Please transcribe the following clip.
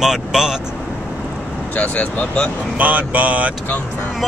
Mod bot. Josh has mud butt. Mod bot. Come.